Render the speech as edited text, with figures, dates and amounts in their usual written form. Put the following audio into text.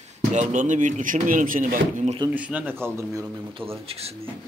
Yavrularını büyüt, uçurmuyorum seni bak. Yumurtanın üstünden de kaldırmıyorum yumurtaların çıksın diye.